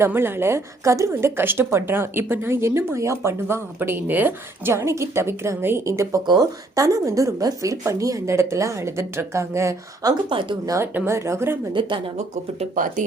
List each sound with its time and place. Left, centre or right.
0.0 s a woman's voice: right
6.2 s a woman's voice: right
10.2 s speech: right
10.9 s a woman's voice: right
11.7 s speech: right